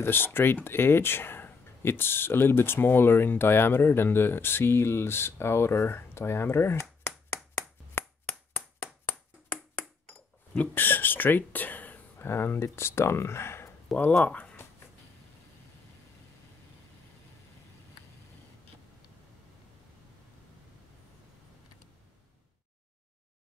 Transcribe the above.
The straight edge. It's a little bit smaller in diameter than the seal's outer diameter. Looks straight, and it's done. Voila!